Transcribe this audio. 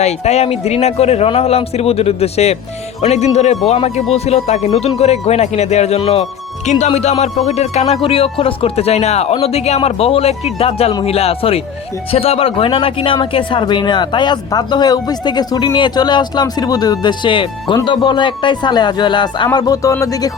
তাই আমি দেরি না করে রওনা হলাম শ্রীবরদীর উদ্দেশ্যে। অনেকদিন ধরে বউ আমাকে বলছিল তাকে নতুন করে গয়না কিনে দেওয়ার জন্য, কিন্তু আমি তো আমার পকেটের কানাকড়িও খরচ করতে চাই না। অন্যদিকে আমার বউ হলো একটি দাজ্জাল মহিলা, সরি, সে তো আবার গয়না না কিনে আমাকে ছাড়বেই না। তাই আজ বাধ্য হয়ে অফিস থেকে ছুটি নিয়ে চলে আসলাম শ্রীবরদীর উদ্দেশ্যে। গন্তব্য হলো একটাই, সালেহা জুয়েলার্স। আমার বউ তো অন্যদিকে।